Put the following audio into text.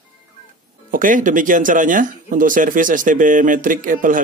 Oke, demikian caranya untuk servis STB Matrix Apple.